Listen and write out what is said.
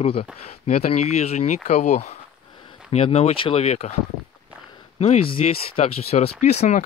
Круто. Но я там не вижу никого, ни одного человека. Ну и здесь также все расписано.